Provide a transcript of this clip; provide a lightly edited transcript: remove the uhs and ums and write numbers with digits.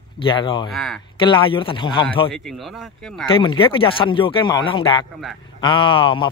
Dạ rồi. Cái lai vô nó thành hồng hồng thôi. Thì chừng nữa nó cái màu cái mình ghép cái da xanh vô cái màu nó không đạt. Không đạt. À, mà.